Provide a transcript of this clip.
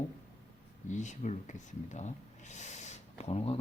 20을 놓겠습니다. 번호가.